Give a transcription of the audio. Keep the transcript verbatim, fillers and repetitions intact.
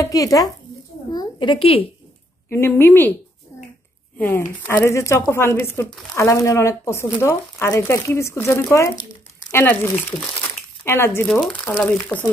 কি এটা? এটা কি এমনি মিমি? হ্যাঁ। আর এই যে choco fun biscuit আলামিনের অনেক পছন্দ। আর এটা কি বিস্কুট জানি কয়? Energy biscuit, এনার্জিরও আলামিন পছন্দ।